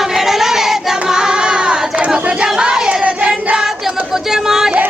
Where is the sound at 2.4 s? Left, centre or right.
Centre.